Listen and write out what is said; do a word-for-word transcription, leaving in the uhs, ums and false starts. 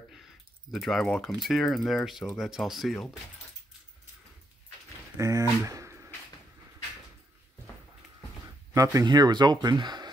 The drywall comes here and there, so that's all sealed. And nothing here was open.